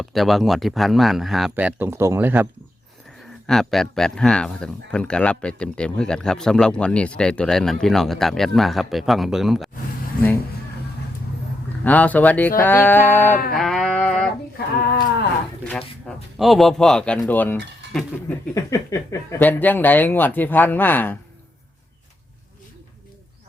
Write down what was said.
แต่ว่างวดที่ผ่านมา58ตรงๆเลยครับ5885เพิ่นก็รับไปเต็มๆคือกันครับสำหรับงวดนี้สิได้ตัวใดนั้นพี่น้องก็ตามแอดมาครับไปฟังเบิ่งน้ำกันนี่เอาสวัสดีครับ ครับ สวัสดีค่ะ สวัสดีครับครับ โอ้บ่พ่อกันโดน เป็นจังไดงวดที่ผ่านมา